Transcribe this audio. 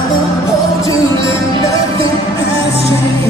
Hold you like nothing has changed.